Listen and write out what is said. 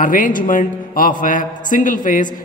Arrangement of a single phase.